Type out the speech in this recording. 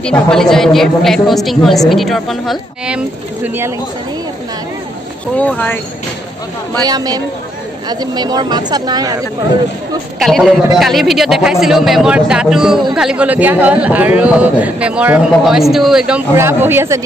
ৰূপালী জয়ন্তীৰ flag hosting হ'ল, স্মৃতি তৰ্পণ হ'ল। মেম, ধুনীয়া লাগিছে দেই আপোনাক। অ' হাই। এয়া মেম, আজি মেমৰ মাত চাত নাই। আজি কালিৰ ভিডিঅ'ত দেখাইছিলোঁ, মেমৰ দাঁতো উঘালিবলগীয়া হ'ল আৰু মেমৰ ভইচটো একদম পূৰা বহি আছে।